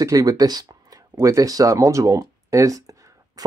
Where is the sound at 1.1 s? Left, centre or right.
Right.